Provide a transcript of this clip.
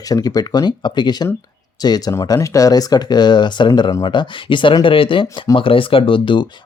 పెట్టుకొని అప్లికేషన్ చేయొచ్చు అనమాట. Next rice card surrender అనమాట. ఈ సరెండర్ అయితే మాకు రైస్ కార్డు వద్దు.